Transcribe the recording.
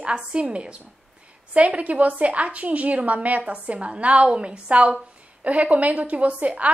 A si mesmo. Sempre que você atingir uma meta semanal ou mensal, eu recomendo que você